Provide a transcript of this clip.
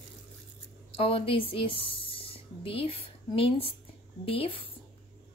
Oh, this is beef, minced beef.